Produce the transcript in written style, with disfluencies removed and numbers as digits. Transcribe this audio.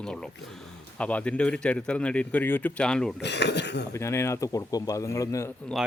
അപ്പോൾ അതിന്റെ ഒരു ചരിത്രം നേടി എനിക്കൊരു യൂട്യൂബ് ചാനലുണ്ട്. അപ്പോൾ ഞാൻ അതിനകത്ത് കൊടുക്കുമ്പോൾ അത് നിങ്ങളൊന്ന്.